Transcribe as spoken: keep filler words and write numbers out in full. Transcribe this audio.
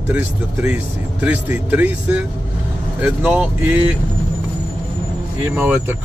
триста трийсет, триста и трийсет едно и имал е.